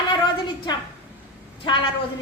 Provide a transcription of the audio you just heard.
చాలా రోజులు ఇచ్చాం, చాలా రోజులు.